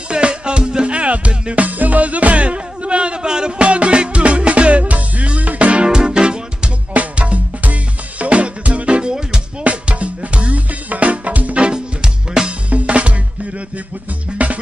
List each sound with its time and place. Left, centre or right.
0.1 s music: right
0.9 s music: right
1.5 s music: right
3.6 s music: right
5.9 s music: right
7.2 s music: right
11.7 s music: right
12.6 s music: right
14.4 s music: right